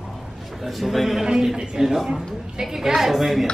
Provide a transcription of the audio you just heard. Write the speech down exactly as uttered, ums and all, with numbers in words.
Pennsylvania. You know? Take a guess. Pennsylvania.